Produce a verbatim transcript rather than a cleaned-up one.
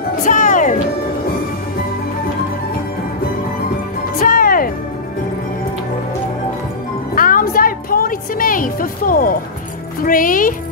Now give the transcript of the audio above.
Turn. Turn. Arms out, pony to me for four, three,